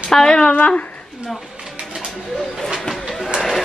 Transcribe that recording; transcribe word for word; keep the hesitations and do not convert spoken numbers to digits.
A ver, mamá. No.